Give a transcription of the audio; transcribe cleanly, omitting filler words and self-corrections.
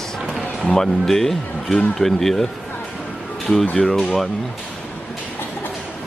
Monday, June 20th, 201.